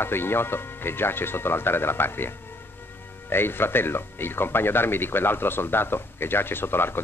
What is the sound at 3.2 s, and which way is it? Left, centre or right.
Speech, left.